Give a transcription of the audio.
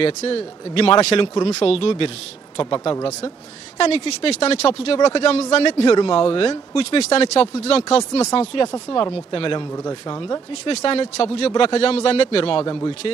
Cumhuriyeti bir Maraşel'in kurmuş olduğu bir topraklar burası. Yani 2-3-5 tane çapulcuya bırakacağımızı zannetmiyorum abi ben. Bu 3-5 tane çapulcudan kastım da sansür yasası var muhtemelen burada şu anda. 3-5 tane çapulcuya bırakacağımızı zannetmiyorum abi ben bu ülkeyi.